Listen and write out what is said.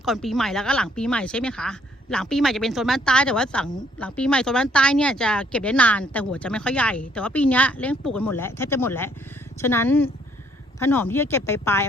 ก่อนปีใหม่แล้วก็หลังปีใหม่ใช่ไหมคะหลังปีใหม่จะเป็นโซนบ้านใต้แต่ว่าหลังปีใหม่โซนบ้านใต้เนี่ยจะเก็บได้นานแต่หัวจะไม่ค่อยใหญ่ แต่ว่าปีนี้เร่งปลูกกันหมดแล้วแทบจะหมดแล้ว ฉะนั้น พันธุ์หอมที่จะเก็บไปปลาย